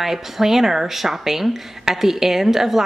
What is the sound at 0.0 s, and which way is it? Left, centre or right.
Speech, centre.